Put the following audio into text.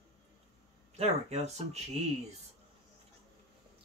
There we go, some cheese.